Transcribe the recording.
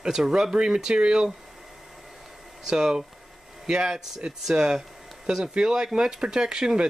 It's a rubbery material, so yeah, it's doesn't feel like much protection, but